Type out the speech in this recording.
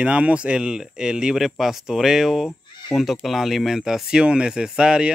Combinamos el libre pastoreo junto con la alimentación necesaria.